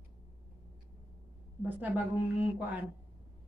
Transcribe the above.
Basta bagong kuan.